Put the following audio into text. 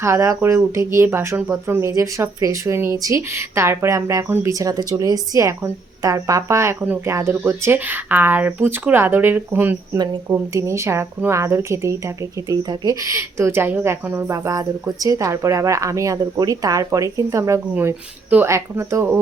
খাওয়া দাওয়া করে উঠে গিয়ে বাসনপত্র মেজে সব ফ্রেশ হয়ে নিয়েছি। তারপরে আমরা এখন বিছানাতে চলে এসেছি। এখন তার পাপা এখন ওকে আদর করছে। আর পুচকুর আদরের কমতি নেই, সারাক্ষণ ও আদর খেতেই থাকে খেতেই থাকে। তো যাই হোক, এখন ওর বাবা আদর করছে, তারপরে আবার আমি আদর করি, তারপরে কিন্তু আমরা ঘুমোই। তো এখনও তো ও।